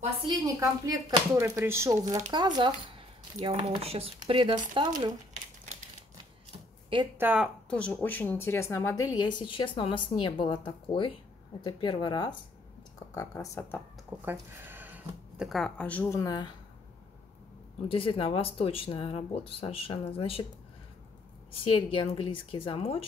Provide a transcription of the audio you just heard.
Последний комплект, который пришел в заказах, я вам его сейчас предоставлю. Это тоже очень интересная модель. Я, если честно, у нас не было такой. Это первый раз. Какая красота. Такая ажурная, действительно восточная работа совершенно. Значит, серьги английский замочек.